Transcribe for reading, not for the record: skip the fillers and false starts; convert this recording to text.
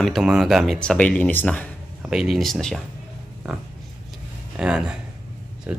Itong mga gamit, sabay linis na. Sabay linis na siya. Ayan. So,